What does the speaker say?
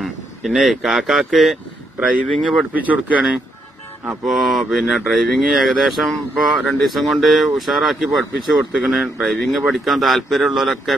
പിന്നെ കാക്കാക്ക് ഡ്രൈവിങ് പഠിപ്പിച്ചു കൊടുക്കുകയാണ്. അപ്പോ പിന്നെ ഡ്രൈവിങ് ഏകദേശം ഇപ്പോ 2 ദിവസം കൊണ്ട് ഉഷാറാക്കി പഠിപ്പിച്ചു കൊടുത്തിക്കണ്. ഡ്രൈവിങ് പഠിക്കാൻ താല്പര്യമുള്ളവരൊക്കെ.